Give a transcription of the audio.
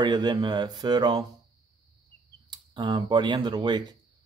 Of them are fertile. By the end of the week,